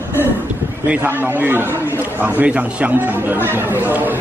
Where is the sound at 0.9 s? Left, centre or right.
Right.